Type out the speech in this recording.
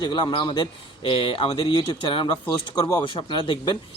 যেগুলো আমরা আমাদের ইউটিউব চ্যানেলে আমরা পোস্ট করবো, অবশ্যই আপনারা দেখবেন।